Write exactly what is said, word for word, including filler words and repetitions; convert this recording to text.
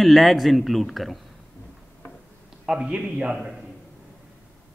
Lags include करूं। अब ये भी याद रखें।